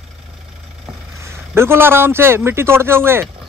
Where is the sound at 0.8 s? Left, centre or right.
Centre.